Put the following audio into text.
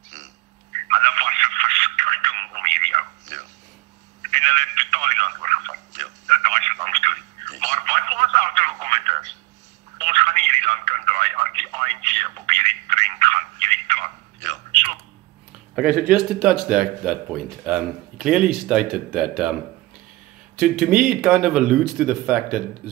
Hulle was 'n verskrikking om hierdie ou. En hulle het totaal die land oorgevat. Daai is 'n lang storie. Maar wat ons agtergekom het, is ons gaan nie hierdie land kan draai as die ANC op hierdie trend gaan, hierdie trant. So Okay, so just to touch that point, he clearly stated that to me it kind of alludes to the fact that